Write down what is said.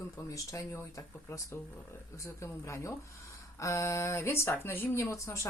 pomieszczeniu i tak po prostu w zwykłym ubraniu. Więc tak, na zimnie mocno.